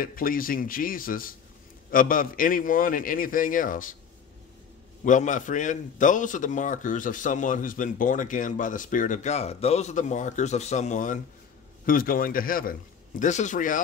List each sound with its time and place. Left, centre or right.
0.0 s a man's voice: left
5.0 s a man's voice: left